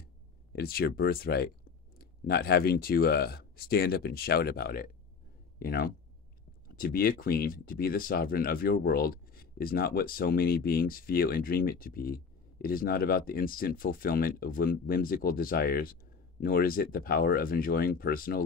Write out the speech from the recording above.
It's your birthright, not having to stand up and shout about it, you know? To be a queen, to be the sovereign of your world, is not what so many beings feel and dream it to be. It is not about the instant fulfillment of whimsical desires, nor is it the power of enjoying personal